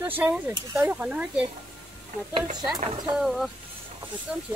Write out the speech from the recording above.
Tôi sẽ rồi tôi họ nói gì mà tôi sẽ thằng thơ mà tôi.